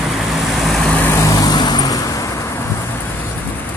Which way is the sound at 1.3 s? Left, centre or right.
Left.